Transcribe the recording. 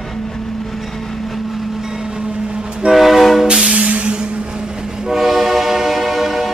(no speech)